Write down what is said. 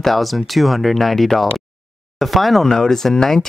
$1,290. The final note is a